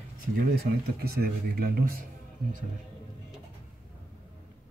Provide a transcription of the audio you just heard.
Si yo le desconecto aquí se debe de ir la luz. Vamos a ver.